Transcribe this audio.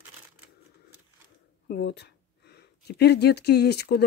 Вот. Теперь, детки, есть куда.